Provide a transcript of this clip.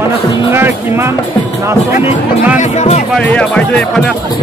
মানে ছিংগাৰ, কিমান নাচনী, কিমান ইউটিউবাৰ। এয়া বাইদেউ এফালে।